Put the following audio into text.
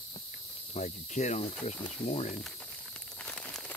Like a kid on Christmas morning.